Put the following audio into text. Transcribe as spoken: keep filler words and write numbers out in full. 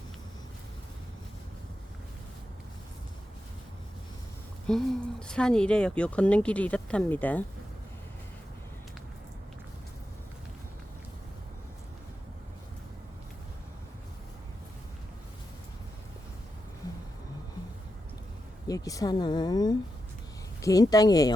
음, 산이 이래요. 요 걷는 길이 이렇답니다. 여기 산은 개인 땅이에요.